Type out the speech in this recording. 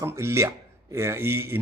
ഇല്ല ഈ.